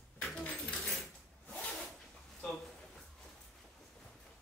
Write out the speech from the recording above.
טוב. טוב.